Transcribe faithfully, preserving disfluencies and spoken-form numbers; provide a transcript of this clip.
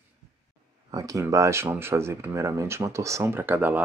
Aqui embaixo vamos fazer primeiramente uma torção para cada lado.